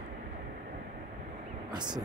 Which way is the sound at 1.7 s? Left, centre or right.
Centre.